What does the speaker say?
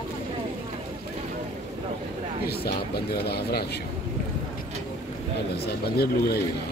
Qui sta la bandiera della Francia. Guarda, sta la bandiera dell'Ucraina.